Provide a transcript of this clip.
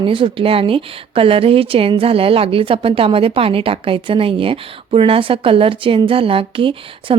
सुटले आणि कलरही चेंज झाला आहे. लागलीच आपण त्यामध्ये पाणी टाकायचं नाही आहे. पूर्ण असा कलर चेंज झाला की.